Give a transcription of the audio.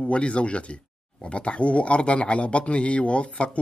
ولزوجته، وبطحوه أرضا على بطنه ووثقوا.